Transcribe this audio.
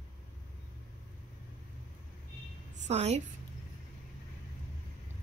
5.